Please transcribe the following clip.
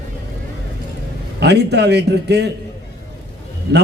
அனிதா வீட்டிற்கு.